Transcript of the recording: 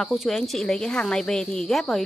Cô chú anh chị lấy cái hàng này về thì ghép vào.